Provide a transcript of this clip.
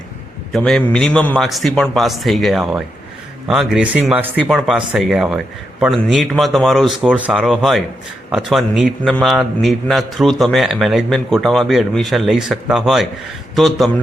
તમે મિનિમમ માર્ક્સથી પણ પાસ થઈ ગયા હોય, હા, ગ્રેસિંગ માર્ક્સથી પણ પાસ થઈ ગયા હોય, પણ નીટમાં તમારો સ્કોર સારો હોય અથવા નીટના થ્રુ તમે મેનેજમેન્ટ કોટામાં બી એડમિશન લઈ શકતા હોય તો તમને.